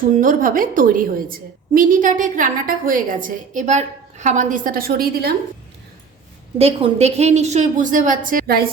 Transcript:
সুন্দরভাবে তৈরি হয়েছে। মিনিট আটেক রান্নাটা হয়ে গেছে। এবার হামানদিস্তাটা সরিয়ে দিলাম। দেখুন, দেখেই নিশ্চয়ই বুঝতে পারছে রাইস।